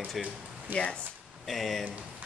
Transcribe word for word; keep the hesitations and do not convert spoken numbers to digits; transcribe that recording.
To. Yes. And.